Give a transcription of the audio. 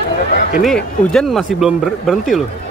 Ini hujan masih belum berhenti loh.